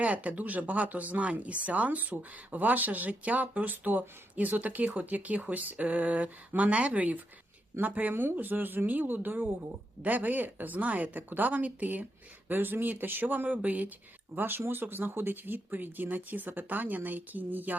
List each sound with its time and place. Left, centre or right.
0.0 s speech: right
14.3 s speech: right